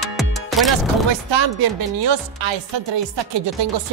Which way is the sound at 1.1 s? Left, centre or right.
Right.